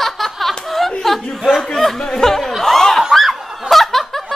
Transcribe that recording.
You broke his hand.